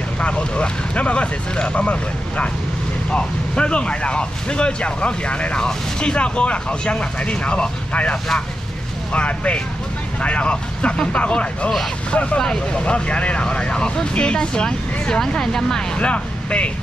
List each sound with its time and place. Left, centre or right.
0.2 s speech: left
12.4 s speech: centre
12.8 s speech: left; by 16.0 s centre
16.0 s speech: left